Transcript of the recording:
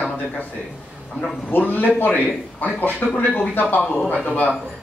আমাদের কাছে আমরা বললে পরে অনেক কষ্ট করলে কবিতা পাবো হয়তোবা।